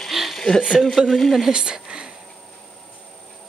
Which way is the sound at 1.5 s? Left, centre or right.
Right.